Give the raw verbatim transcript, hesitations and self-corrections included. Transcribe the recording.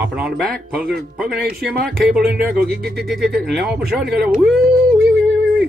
Pop it on the back, plug, plug an H D M I cable in there, go get, get, get, get, get, and all of a sudden you got a woo, wee, wee, wee, wee.